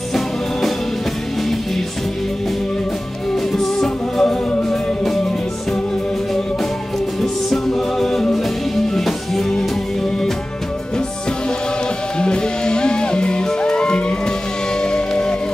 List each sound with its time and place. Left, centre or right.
3.5 s music: centre
7.2 s music: centre
12.2 s music: left